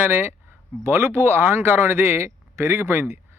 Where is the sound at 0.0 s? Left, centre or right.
Right.